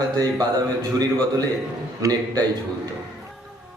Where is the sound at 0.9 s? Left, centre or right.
Right.